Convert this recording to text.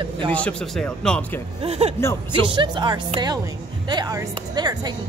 And these ships have sailed. No, I'm just kidding. No. These ships are sailing. They are taking